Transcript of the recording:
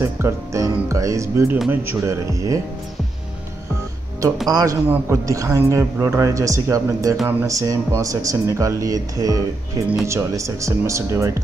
करते हैं guys, video में जुड़े रहिए। तो आज हम आपको दिखाएंगे ब्लो ड्राई। जैसे कि आपने देखा हमने सेम 5 सेक्शन निकाल लिए थे, फिर नीचे वाले सेक्शन में से डिवाइड।